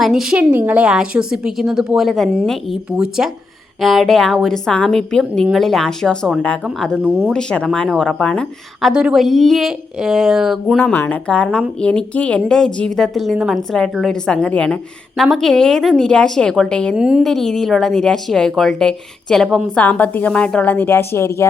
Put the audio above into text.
മനുഷ്യൻ നിങ്ങളെ ആശ്വസിപ്പിക്കുന്നത് പോലെ തന്നെ ഈ പൂച്ചയുടെ ആ ഒരു സാമീപ്യം നിങ്ങളിൽ ആശ്വാസം ഉണ്ടാക്കും. അത് 100% ഉറപ്പാണ്. അതൊരു വലിയ ഗുണമാണ്. കാരണം എനിക്ക് എന്റെ ജീവിതത്തിൽ നിന്ന് മനസ്സിലായിട്ടുള്ളൊരു സംഗതിയാണ്. നമുക്ക് ഏത് നിരാശയായിക്കോട്ടെ, എന്ത് രീതിയിലുള്ള നിരാശയായിക്കോട്ടെ, ചിലപ്പം സാമ്പത്തികമായിട്ടുള്ള നിരാശയായിരിക്കാം.